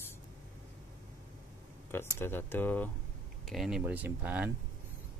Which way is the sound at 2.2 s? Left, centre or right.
Centre.